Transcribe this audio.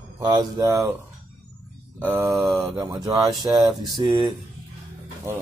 Posit out. Got my drive shaft, you see it? Hold